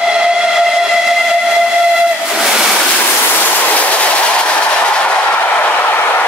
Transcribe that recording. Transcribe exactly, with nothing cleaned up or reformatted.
(no speech)